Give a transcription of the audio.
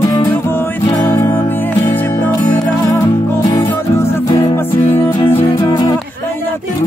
Eu vou entrar no ambiente pra operar. Com os olhos a fé, passinho chegar. Ainda tem.